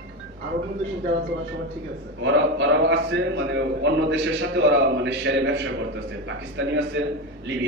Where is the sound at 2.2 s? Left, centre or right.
Right.